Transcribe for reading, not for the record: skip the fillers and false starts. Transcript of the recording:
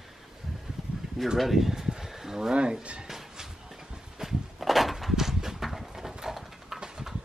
You're ready. All right.